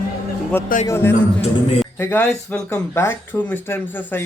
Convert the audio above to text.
ಗೊತ್ತಾಗಿ. Hey guys, welcome back to Mr. Mrs. I.